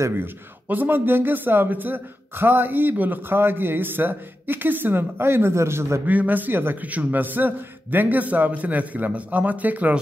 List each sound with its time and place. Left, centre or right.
0.1 s a man's voice: right
6.0 s a man's voice: right